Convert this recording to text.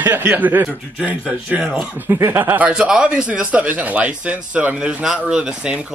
Yeah. Don't you change that channel. All right, so obviously this stuff isn't licensed, so I mean, there's not really the same